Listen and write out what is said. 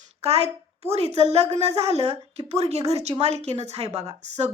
काय पुरीचं लग्न झालं की पोरगी घरची मालकीनच आहे बघा.